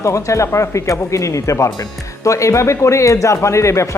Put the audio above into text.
তখন চাইলে আপনারা পিকআপও কিনে নিতে পারবেন। তো এইভাবে করে এই জাপানের এই ব্যবসা।